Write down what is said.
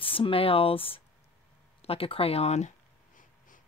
Smells like a crayon.